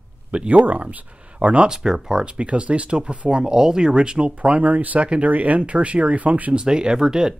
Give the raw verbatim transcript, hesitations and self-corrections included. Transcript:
But your arms are not spare parts because they still perform all the original primary, secondary, and tertiary functions they ever did.